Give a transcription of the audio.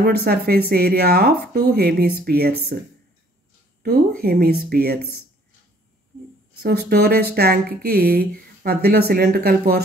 Curved surface area of two hemispheres. Two hemispheres. So storage ట్యాంక్కి మధ్యలో cylindrical portion.